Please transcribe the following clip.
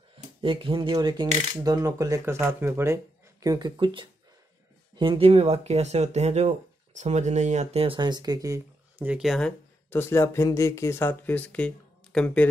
एक हिंदी और एक इंग्लिश दोनों को लेकर साथ में पढ़ें, क्योंकि कुछ हिंदी में वाक्य ऐसे होते हैं जो समझ नहीं आते हैं साइंस के कि ये क्या है, तो इसलिए आप हिंदी के साथ भी उसकी कंपेयर।